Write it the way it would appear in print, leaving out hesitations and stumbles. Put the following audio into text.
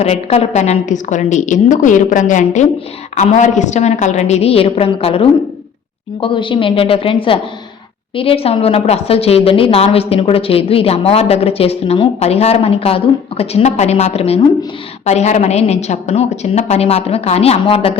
Red colour pen అని తీసుకోవాలండి. ఎందుకు ఎరుపు రంగు అంటే అమ్మవారికి ఇష్టమైన కలర్ అండి ఇది, ఎరుపు రంగు కలరు. ఇంకొక విషయం ఏంటంటే ఫ్రెండ్స్, పీరియడ్ సమయంలో ఉన్నప్పుడు అస్సలు చేయొద్దండి, నాన్ వెజ్ తిని కూడా చేయొద్దు. ఇది అమ్మవారి దగ్గర చేస్తున్నాము, పరిహారం అని కాదు, ఒక చిన్న పని మాత్రమేను. పరిహారం అనేది నేను చెప్పను, ఒక చిన్న పని మాత్రమే. కానీ అమ్మవారి దగ్గర.